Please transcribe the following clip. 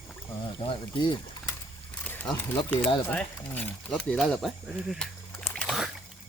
จังหวะเป็นที่ เอารับตีได้หรือไป รับตีได้หรือไป